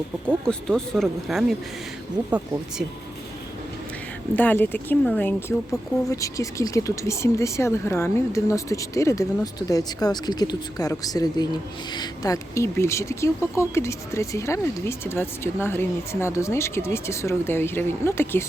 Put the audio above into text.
Упаковку 140 грамів в упаковці. Далі такі маленькі упаковочки, скільки тут 80 грамів, 94,99. Цікаво, скільки тут цукерок всередині. Так, і більші такі упаковки, 230 грамів, 221 гривня. Ціна до знижки 249 гривень. Ну, такі.